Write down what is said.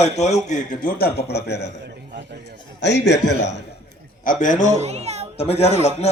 હોય તો એવું કહે કે જોરદાર કપડાં પહેર્યા હતા. અહીં બેઠેલા આ બહેનો, તમે જ્યારે લગ્ન